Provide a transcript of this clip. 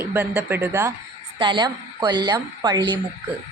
ബന്ധപ്പെടുക. സ്ഥലം കൊല്ലം പള്ളിമുക്ക്.